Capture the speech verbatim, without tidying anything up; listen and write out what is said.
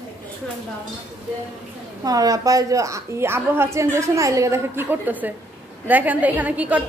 হ্যাঁ আপা, যে আবহাওয়া চেঞ্জ হয়েছে না, এই লেগে দেখে কি করতেছে, দেখেন তো এখানে কি করতেছে।